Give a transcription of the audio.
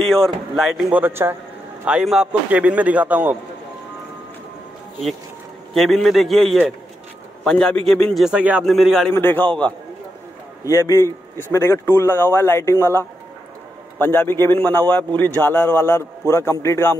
और लाइटिंग बहुत अच्छा है। आइए मैं आपको केबिन में दिखाता हूँ। अब ये केबिन में देखिए, ये पंजाबी केबिन जैसा कि आपने मेरी गाड़ी में देखा होगा, ये अभी इसमें देखिए टूल लगा हुआ है लाइटिंग वाला, पंजाबी केबिन बना हुआ है, पूरी झालर वालर पूरा कंप्लीट काम।